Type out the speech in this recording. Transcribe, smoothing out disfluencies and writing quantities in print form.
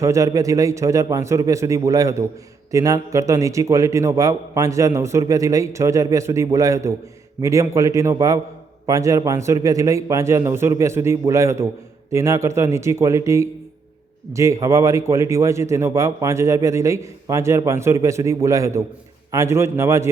6000 રૂપિયાથી લઈ 6500 રૂપિયા સુધી બોલાયો હતો. તેના કરતાં નીચી ક્વોલિટીનો ભાવ 5900 રૂપિયાથી લઈ 6000 રૂપિયા સુધી બોલાયો હતો. મીડિયમ ક્વોલિટીનો ભાવ 5500 રૂપિયાથી લઈ 5900 રૂપિયા સુધી બોલાયો હતો. તેના કરતાં નીચી ક્વોલિટી જે હવાવાળી ક્વોલિટી હોય છે તેનો ભાવ 5000 રૂપિયાથી લઈ 5500 રૂપિયા સુધી બોલાયો હતો. આજરોજ નવા.